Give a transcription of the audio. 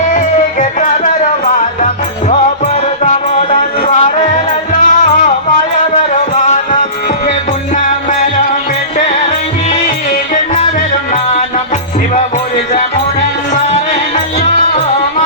கெட்ட வருமானம் கோபுரமுடன் வரலல்லோ மாய வருமானம். புன்னமரம் விட்டிறங்கி என்ன வருமானம் சிவபுருஷமுடன் வரநல்லோ.